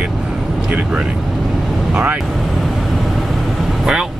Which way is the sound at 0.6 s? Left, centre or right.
Centre.